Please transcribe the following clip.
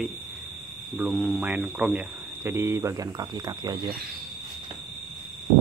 Belum main chrome ya, jadi bagian kaki-kaki aja.